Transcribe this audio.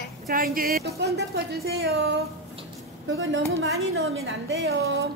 자, 이제 뚜껑 덮어주세요. 그거 너무 많이 넣으면 안 돼요.